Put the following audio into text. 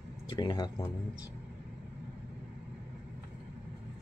3.5 more minutes.